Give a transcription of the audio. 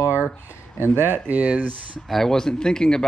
And that is, I wasn't thinking about.